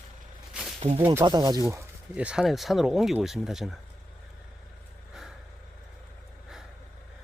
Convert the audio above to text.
분봉을 받아 가지고 산으로 옮기고 있습니다. 저는.